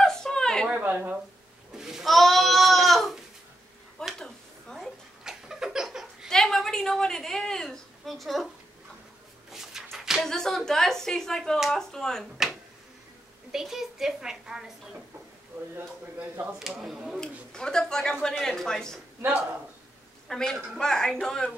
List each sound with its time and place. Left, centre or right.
0.0 s a sound: centre
0.7 s a woman's voice: right
1.7 s goat: centre
4.0 s a sound: centre
4.7 s a sound: centre
6.2 s a woman's voice: centre
9.5 s a sound: centre
10.2 s speech: centre
13.5 s a woman's voice: centre
16.5 s a woman's voice: centre
17.2 s speech: centre
20.2 s a woman's voice: centre